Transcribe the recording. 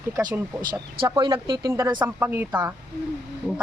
Aplikasyon po siya. Siya po ay nagtitinda ng sampagita.